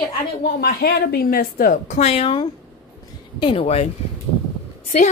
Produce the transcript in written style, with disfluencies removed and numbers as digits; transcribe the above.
I didn't want my hair to be messed up, clown. Anyway, see.